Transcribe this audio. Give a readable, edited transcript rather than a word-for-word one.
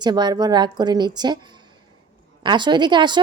বারবার রাগ করে নিচ্ছে। আসো এদিকে আসো।